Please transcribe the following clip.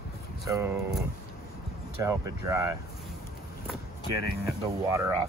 So to help it dry, getting the water off.